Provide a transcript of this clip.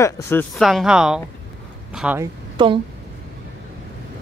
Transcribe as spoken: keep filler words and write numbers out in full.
十三号，台东。